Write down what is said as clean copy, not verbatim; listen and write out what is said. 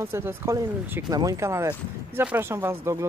To jest kolejny odcinek na moim kanale i zapraszam Was do oglądania.